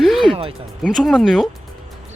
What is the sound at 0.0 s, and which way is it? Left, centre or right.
Music, centre.